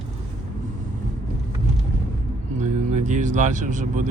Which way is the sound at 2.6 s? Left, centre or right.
Centre.